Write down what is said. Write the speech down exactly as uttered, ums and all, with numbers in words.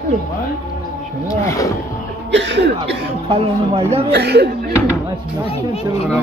Калону майда.